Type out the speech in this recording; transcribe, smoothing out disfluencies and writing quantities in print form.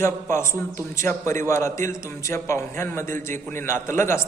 पासून तुमच्या परिवारातील, तुमच्या पाहुण्यांमधील जे कोणी नातलग असतात.